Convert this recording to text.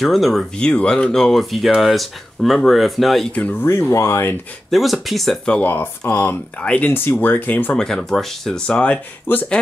During the review, I don't know if you guys remember, if not, you can rewind. There was a piece that fell off. I didn't see where it came from. I kind of brushed it to the side. It was